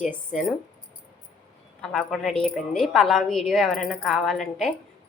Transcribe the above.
చేసాను. పలావ్ కూడా రెడీ అయిపోయింది. పలావ్ వీడియో ఎవరైనా కావాలంటే.